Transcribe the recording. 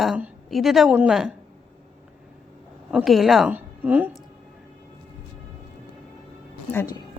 இதுதான் உண்மை. ஓகேங்களா? நன்றி.